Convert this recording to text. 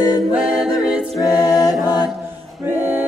Whether it's red hot, red.